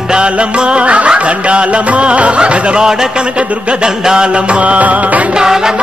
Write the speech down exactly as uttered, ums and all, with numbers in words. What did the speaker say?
దండాలమ్మా దండాలమ్మా Bezawada Kanaka Durga దండాలమ్మా.